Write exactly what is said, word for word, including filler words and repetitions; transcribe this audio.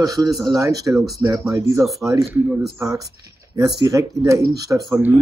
Schönes Alleinstellungsmerkmal dieser Freilichtbühne und des Parks. Er ist direkt in der Innenstadt von Mülheim.